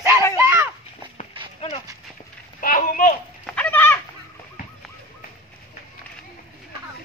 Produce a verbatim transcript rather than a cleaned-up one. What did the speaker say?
Ano? Baho mo! Ano ba?